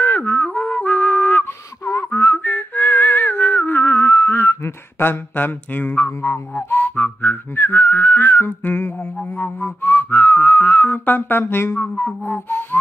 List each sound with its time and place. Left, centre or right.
0.0 s music: left
1.4 s a sound: left
2.0 s whistling: left
9.9 s speech: left
12.3 s speech: left